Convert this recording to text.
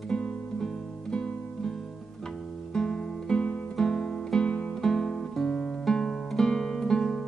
(no speech)